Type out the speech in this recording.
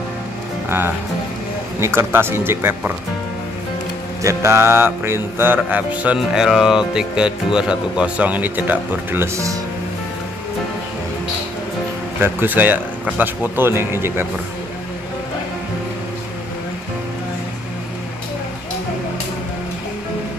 Nah, ini kertas inkjet paper. Cetak printer Epson L3210, ini cetak borderless. Bagus kayak kertas foto nih inkjet paper.